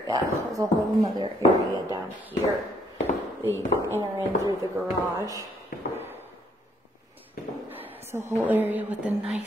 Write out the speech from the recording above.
Yeah, there's a whole nother area down here that you can enter in through the garage. It's a whole area with a nice